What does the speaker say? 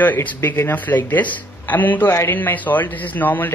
It's big enough like this. I'm going to add in my salt. This is normal.